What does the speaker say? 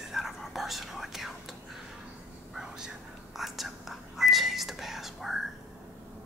Is out of our personal account. Bro, I changed the password.